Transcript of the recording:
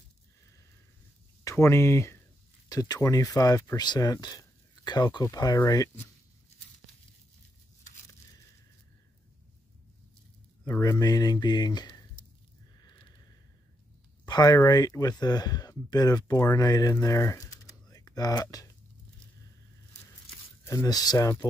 20 to 25% chalcopyrite, the remaining being pyrite with a bit of bornite in there, like that. And this sample